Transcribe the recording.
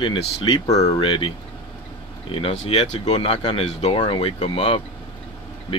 In his sleeper already. You know, so he had to go knock on his door and wake him up.